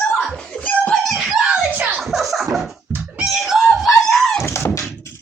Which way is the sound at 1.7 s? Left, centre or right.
Right.